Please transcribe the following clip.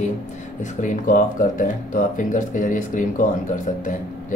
Screen को of करते हैं तो आप फिंगर्स के ज़रिए स्क्रीन को ऑन कर सकते हैं।